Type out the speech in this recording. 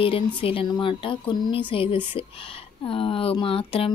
Clearance sale అనమాట. కొన్ని sizes మాత్రమే.